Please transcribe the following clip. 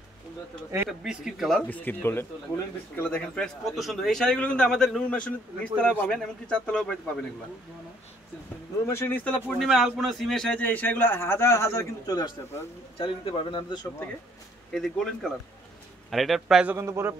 এইটা biscuit colour, biscuit golden, golden biscuit colour. দেখেন friends কত সুন্দর। এই শাড়িগুলো কিন্তু আমাদের নূর ম্যানশনের নিচতলা পাবেন, এমনকি চারতলাও পাবেন এগুলো। নূর ম্যানশনের নিচতলা পূর্ণিমা আলপনা সিমের সাইজে এই শাড়িগুলো হাজার হাজার কিন্তু চলে আসছে, আপনারা চালিয়ে নিতে পারবেন আমাদের সব থেকে। এই যে গোল্ডেন কালার, আর এটার প্রাইসও কিন্তু পড়বে।